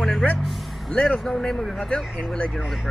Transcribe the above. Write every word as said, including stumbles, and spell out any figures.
In red, let us know name of your hotel and we'll let you know the price.